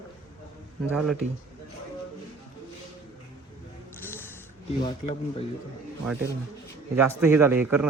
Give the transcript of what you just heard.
झालं टी. ती वाटला पण पाहिजे. वाटेल ना, हे जास्त हे झालं, हे कर ना.